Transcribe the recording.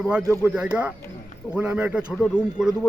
ব্যবহারযোগ্য জায়গা, ওখানে আমি একটা ছোট রুম করে দেবো।